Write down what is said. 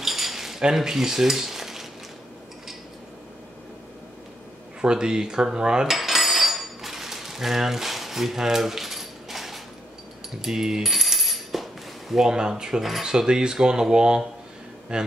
End pieces for the curtain rod, and we have the wall mounts for them. So these go on the wall and